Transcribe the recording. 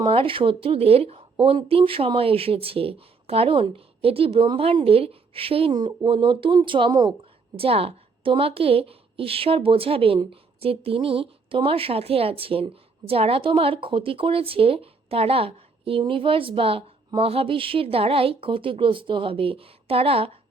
তোমার শত্রুদের অন্তিম সময় এসেছে, কারণ এটি ব্রহ্মাণ্ডের সেই নতুন চমক যা তোমাকে ঈশ্বর বোঝাবেন যে তিনি তোমার সাথে আছেন। যারা তোমার ক্ষতি করেছে তারা ইউনিভার্স বা মহাবিশ্বের দ্বারাই ক্ষতিগ্রস্ত হবে। তারা।